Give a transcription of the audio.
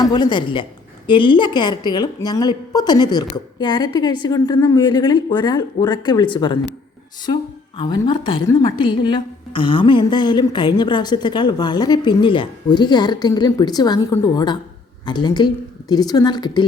പോലും തരില്ല. എല്ലാ ക്യാരറ്റുകളും ഞങ്ങൾ ഇപ്പോൾ തന്നെ തീർക്കും. ക്യാരറ്റ് കഴിച്ചുകൊണ്ടിരുന്ന മുയലുകളിൽ ഒരാൾ ഉറക്കെ വിളിച്ചു പറഞ്ഞു. ഷോ, അവന്മാർ തരുന്ന മട്ടില്ലല്ലോ. ആമ എന്തായാലും കഴിഞ്ഞ പ്രാവശ്യത്തെക്കാൾ വളരെ പിന്നിലാ. ഒരു ക്യാരറ്റെങ്കിലും പിടിച്ചു വാങ്ങിക്കൊണ്ട് ഓടാം, അല്ലെങ്കിൽ തിരിച്ചു വന്നാൽ കിട്ടില്ല.